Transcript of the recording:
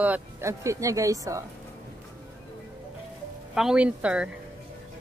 Ang cute niya, guys, oh. Pang winter.